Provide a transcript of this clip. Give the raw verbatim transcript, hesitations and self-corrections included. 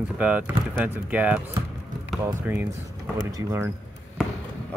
About defensive gaps, ball screens. What did you learn?